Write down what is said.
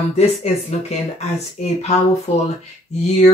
This is looking as a powerful year.